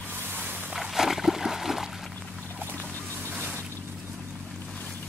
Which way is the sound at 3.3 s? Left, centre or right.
Right.